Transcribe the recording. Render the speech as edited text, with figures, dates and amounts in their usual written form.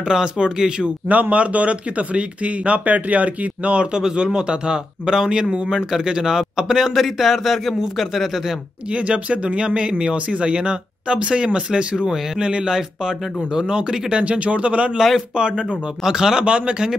Transport के issue, ना मर्द औरत की तफरीक थी, ना पैट्रियार्की, ना औरतों पर जुल्म होता था। ब्राउनियन मूवमेंट करके जनाब अपने अंदर ही तैर तैर के मूव करते रहते थे हम। ये जब से दुनिया में मियोसिस आई है ना, तब से ये मसले शुरू हुए हैं। अपने लिए लाइफ पार्टनर ढूंढो, नौकरी की टेंशन छोड़ दो, भला लाइफ पार्टनर ढूंढो। हाँ, खाना बाद में खाएंगे।